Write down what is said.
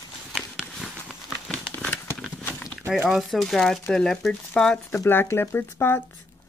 I also got the leopard spots, the black leopard spots.